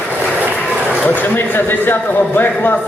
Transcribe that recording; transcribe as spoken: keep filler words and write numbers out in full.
Учениця десятого Б класу.